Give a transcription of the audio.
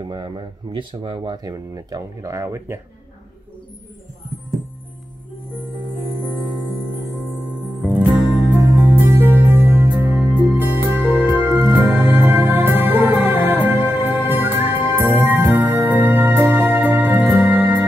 Mà server qua thì mình chọn chế độ AUX nha.